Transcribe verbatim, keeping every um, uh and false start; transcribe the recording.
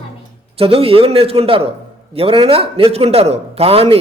చదువు ఎవరు నేర్చుకుంటారు? ఎవరైనా నేర్చుకుంటారు, కానీ.